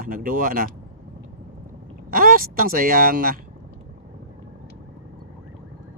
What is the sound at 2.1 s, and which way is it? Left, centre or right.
Speech, right.